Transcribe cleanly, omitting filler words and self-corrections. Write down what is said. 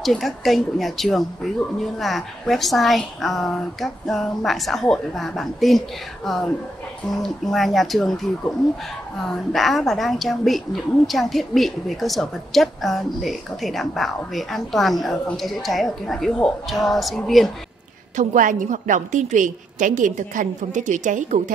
Trên các kênh của nhà trường, ví dụ như là website, các mạng xã hội và bản tin. Ngoài nhà trường thì cũng đã và đang trang bị những trang thiết bị về cơ sở vật chất để có thể đảm bảo về an toàn phòng cháy chữa cháy và cứu nạn cứu hộ cho sinh viên. Thông qua những hoạt động tuyên truyền, trải nghiệm thực hành phòng cháy chữa cháy cụ thể.